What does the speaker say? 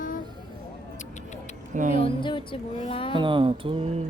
우리 언제 올지 몰라. 하나, 둘.